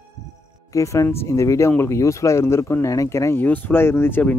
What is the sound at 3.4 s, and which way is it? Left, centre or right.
Speech, left.